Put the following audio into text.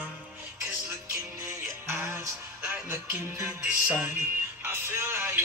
'Cause looking in your eyes, like looking at the sun. I feel like.